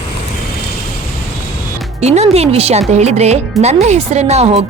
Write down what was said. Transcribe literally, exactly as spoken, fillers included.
ಇನ್ನೊಂದೇನ್ ವಿಷಯ ಅಂತ ಹೇಳಿದ್ರೆ, ನನ್ನ ಹೆಸರನ್ನ ಹೋಗಿ.